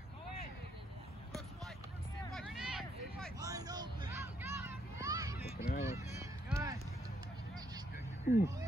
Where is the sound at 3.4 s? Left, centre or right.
Centre.